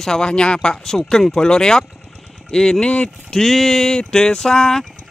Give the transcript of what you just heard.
Sawahnya Pak Sugeng Boloreog ini di Desa